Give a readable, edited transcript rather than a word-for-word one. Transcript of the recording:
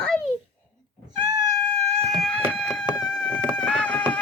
Ay.